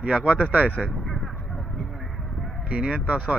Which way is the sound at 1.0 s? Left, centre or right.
Centre.